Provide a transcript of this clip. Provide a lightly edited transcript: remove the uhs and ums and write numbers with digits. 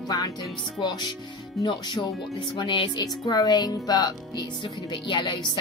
Random squash. Not sure what this one is. It's growing, but it's looking a bit yellow, so.